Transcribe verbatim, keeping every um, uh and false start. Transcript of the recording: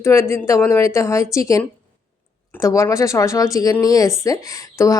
দিন তো আমাদের বাড়িতে হয় চিকেন। তো বরমশাই সকাল সকাল চিকেন নিয়ে এসছে। তো।